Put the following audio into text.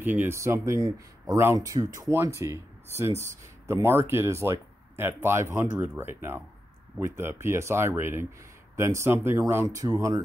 Is something around 220, since the market is like at 500 right now with the PSI rating, then something around 200.